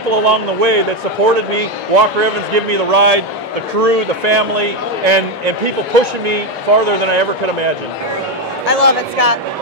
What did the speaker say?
Along the way that supported me, Walker Evans giving me the ride, the crew, the family, and people pushing me farther than I ever could imagine. I love it, Scott.